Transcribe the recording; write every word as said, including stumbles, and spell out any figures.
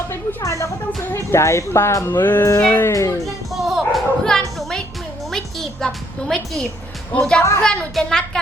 เป็นผู้ชายเราก็ต้องซื้อให้ผู้ ใจป้ามเอ้ย พูดเรื่องโกหกเพื่อนหนูไม่หนูไม่จีบหรอกหนูไม่จีบหนูจะเพื่อนหนูจะนัดกัน